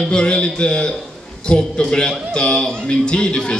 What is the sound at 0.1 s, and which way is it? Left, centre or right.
A man's voice, centre.